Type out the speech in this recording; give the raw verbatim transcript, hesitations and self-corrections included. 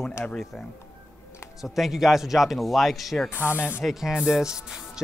Everything. So thank you guys for dropping a like, share, comment. Hey, Candace.